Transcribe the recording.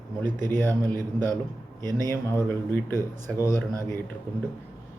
மொழி தெரியாமல் இருந்தாலும் என்னையும் அவர்கள் வீட்டு சகோதரனாக ஏற்றுக்கொண்டு.